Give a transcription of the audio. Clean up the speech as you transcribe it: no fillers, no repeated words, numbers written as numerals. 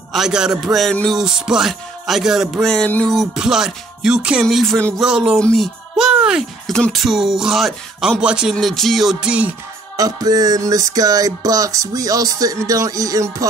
I got a brand new spot. I got a brand new plot. You can't even roll on me. Why? Because I'm too hot. I'm watching the G.O.D. up in the sky box. We all sitting down eating pop.